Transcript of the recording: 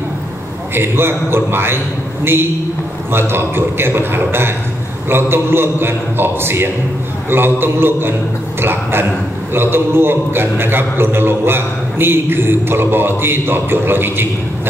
เห็นว่ากฎหมายนี้มาตอบโจทย์แก้ปัญหาเราได้เราต้องร่วมกันออกเสียงเราต้องร่วมกันผลักดันเราต้องร่วมกันนะครับรณรงค์ว่านี่คือพรบที่ตอบโจทย์เราจริงๆ